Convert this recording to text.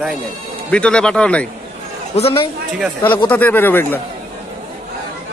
বিটলে পাঠাও নাই, বুঝেন নাই? ঠিক আছে। তাহলে কোথা থেকে বেরোবে এগুলা?